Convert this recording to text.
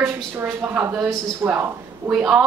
Grocery stores will have those as well. We all